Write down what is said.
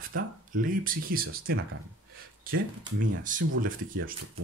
Αυτά λέει η ψυχή σας. Τι να κάνουμε. Και μία συμβουλευτική, ας το πούμε.